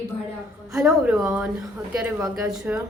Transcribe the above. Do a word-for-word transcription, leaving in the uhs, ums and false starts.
Hello everyone, અત્યારે વાગ્યા છે.